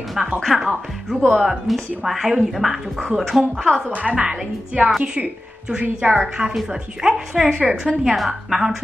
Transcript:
码，好看啊！如果你喜欢，还有你的码就可冲。COS 我还买了一件 T 恤，就是一件咖啡色 T 恤。哎，虽然是春天了，马上春。